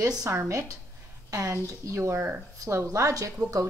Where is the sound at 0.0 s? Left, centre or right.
Right.